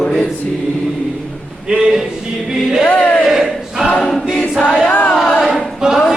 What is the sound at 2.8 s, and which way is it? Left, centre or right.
Choir, left.